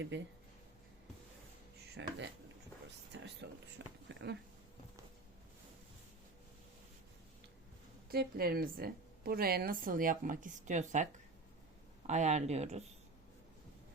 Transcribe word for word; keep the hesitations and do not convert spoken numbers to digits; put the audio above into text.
Cebi şöyle, burası ters oldu, şöyle koyalım. Ceplerimizi buraya nasıl yapmak istiyorsak ayarlıyoruz.